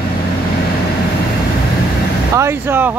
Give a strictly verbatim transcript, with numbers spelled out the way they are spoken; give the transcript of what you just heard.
아이사.